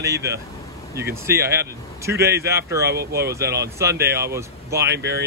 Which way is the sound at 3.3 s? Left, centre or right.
Centre.